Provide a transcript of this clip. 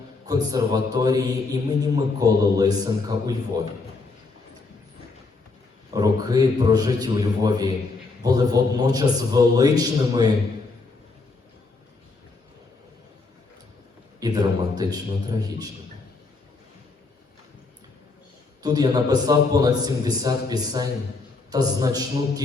Консерваторії імені Миколи Лисенка у Львові. Роки, прожиті у Львові, були водночас величними і драматично трагічними. Тут я написав понад 70 пісень та значну